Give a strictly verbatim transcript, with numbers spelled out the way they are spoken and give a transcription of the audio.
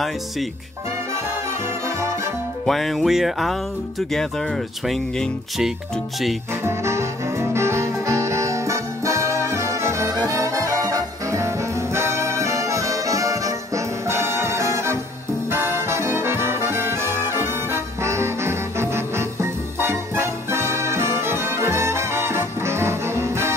I seek. When we're out together, swinging cheek to cheek.